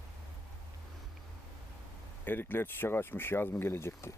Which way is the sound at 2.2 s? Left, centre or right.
Left.